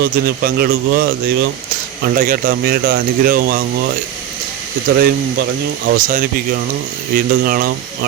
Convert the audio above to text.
പങ്കെടുക്കുക. ദൈവം മണ്ടക്കാട്ട് അമ്മയുടെ അനുഗ്രഹം വാങ്ങുക. ഇത്രയും പറഞ്ഞു അവസാനിപ്പിക്കുകയാണ്. വീണ്ടും കാണാം.